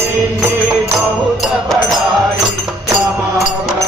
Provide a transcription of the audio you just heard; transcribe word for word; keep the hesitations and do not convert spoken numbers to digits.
बहुत बड़ाई।